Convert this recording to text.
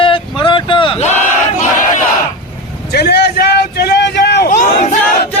एक मराठा. चले जाओ, चले जाओ.